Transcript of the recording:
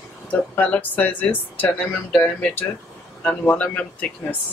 The pallet size is 10 mm diameter and 1 mm thickness.